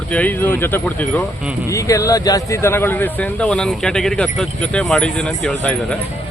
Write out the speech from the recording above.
ಐದು ಜೊತೆ ಕೊಡ್ತಿದ್ರು. ಈಗೆಲ್ಲ ಜಾಸ್ತಿ ದನಗಳಿರೋದ್ರಿಂದ ಒಂದೊಂದು ಕ್ಯಾಟಗರಿಗೆ 10 10 ಜೊತೆ ಮಾಡಿದ್ದೀನಿ ಅಂತ ಹೇಳ್ತಾ ಇದ್ದಾರೆ.